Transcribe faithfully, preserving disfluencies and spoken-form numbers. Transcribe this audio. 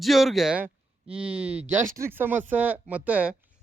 ಅಜ್ಜಿಯವ್ರಿಗೆ ಈ ಗ್ಯಾಸ್ಟ್ರಿಕ್ ಸಮಸ್ಯೆ ಮತ್ತು.